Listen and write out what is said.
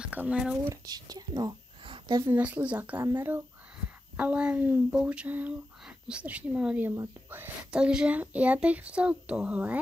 Kamerou určitě, no, nevím, jestli za kamerou, ale bohužel no, strašně málo diamantů. Takže já bych vzal tohle.